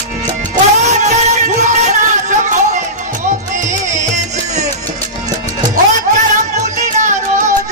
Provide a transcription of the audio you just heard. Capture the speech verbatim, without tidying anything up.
ओ कर फूलना। ओ कर फूलना रोज।